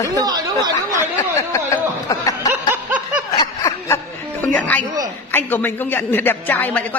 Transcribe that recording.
Đúng rồi, đúng rồi, đúng rồi, đúng rồi, đúng rồi, đúng rồi. Công nhận anh của mình công nhận đẹp trai mà.